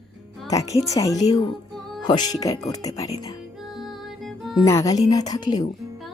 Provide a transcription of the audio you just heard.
তাকে চাইলেও অস্বীকার করতে পারে না, নাগালে না থাকলেও।